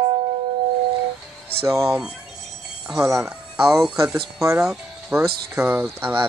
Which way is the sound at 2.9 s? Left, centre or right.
Right.